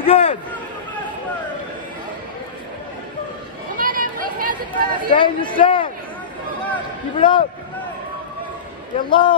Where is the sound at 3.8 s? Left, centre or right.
Right.